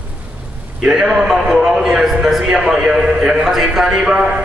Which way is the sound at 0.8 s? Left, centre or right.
Centre.